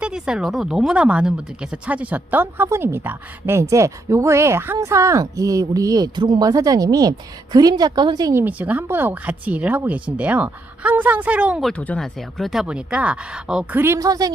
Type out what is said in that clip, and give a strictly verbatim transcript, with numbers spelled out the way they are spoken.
스테디셀러로 너무나 많은 분들께서 찾으셨던 화분입니다. 네, 이제 요거에 항상 이 우리 두루공방 사장님이 그림 작가 선생님이 지금 한 분하고 같이 일을 하고 계신데요. 항상 새로운 걸 도전하세요. 그렇다 보니까 어, 그림 선생님.